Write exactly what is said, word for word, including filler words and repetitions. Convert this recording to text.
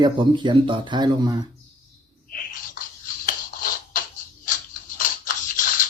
ดี๋ยวผมเขียนต่อท้ายลงมา